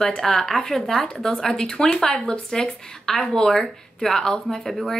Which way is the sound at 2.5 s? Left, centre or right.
Centre.